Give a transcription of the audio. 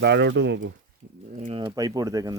താഴോട്ട് നോക്കൂ, പൈപ്പ് കൊടുത്തേക്കുന്നത്.